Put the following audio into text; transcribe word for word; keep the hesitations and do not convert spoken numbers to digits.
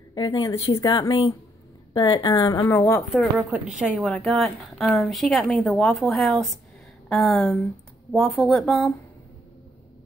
Everything that she's got me. But um, I'm gonna walk through it real quick to show you what I got. Um, she got me the Waffle House um, Waffle Lip Balm.